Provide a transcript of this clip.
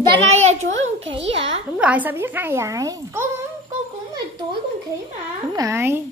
Đợt này là chuỗi con khỉ hả? Đúng rồi, sao biết hay vậy? Cô cũng là tuổi con khỉ mà. Đúng rồi.